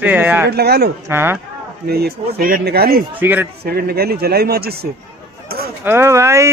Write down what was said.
Cigarette लगा लो। हाँ। नहीं, ये सिगरेट निकाली, सिगरेट निकाली, जलाई माचिस से। ओ भाई।